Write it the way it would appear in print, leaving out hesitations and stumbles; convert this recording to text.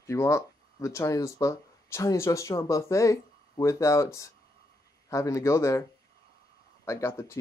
If you want the Chinese restaurant buffet without having to go there, I got the tea.